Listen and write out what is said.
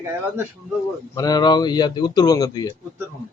গাইবান্ধা, সুন্দরবন। মানে রং ইয়া উত্তরবঙ্গের দিকে। উত্তরবঙ্গ।